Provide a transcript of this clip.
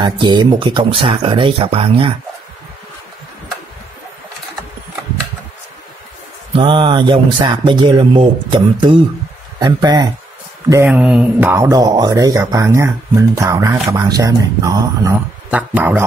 Chế một cái cổng sạc ở đây các bạn nha. Nó dòng sạc bây giờ là 1.4 ampere, đèn báo đỏ ở đây các bạn nha. Mình tháo ra các bạn xem này, nó tắt báo đỏ.